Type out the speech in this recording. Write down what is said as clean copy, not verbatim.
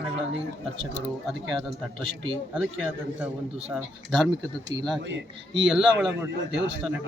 ಅರ್ಚಕರು, ಅದಕ್ಕೆ ಆದಂಥ ಟ್ರಸ್ಟಿ, ಅದಕ್ಕೆ ಆದಂಥ ಒಂದು ಸಹ ಧಾರ್ಮಿಕ ದತ್ತಿ ಇಲಾಖೆ, ಈ ಎಲ್ಲ ಒಳಗೊಂಡು ದೇವಸ್ಥಾನಗಳು.